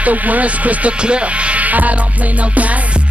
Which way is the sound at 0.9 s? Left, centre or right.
Right.